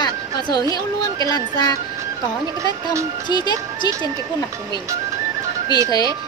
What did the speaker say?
Và sở hữu luôn cái làn da có những cái vết thâm chi tiết chít trên cái khuôn mặt của mình. Vì thế.